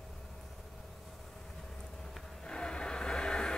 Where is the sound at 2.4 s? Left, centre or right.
Centre.